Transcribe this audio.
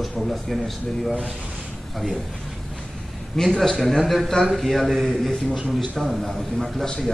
Poblaciones derivadas había. Mientras que al neandertal, que ya le hicimos un listado en la última clase, ya.